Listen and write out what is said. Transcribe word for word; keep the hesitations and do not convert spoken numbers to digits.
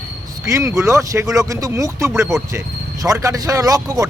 স্কিমগুলো সেগুলো কিন্তু মুখ থুবড়ে পড়ছে। সরকারের সেটা লক্ষ্য করছে।